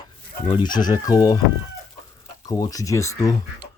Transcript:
No liczę, że koło 30.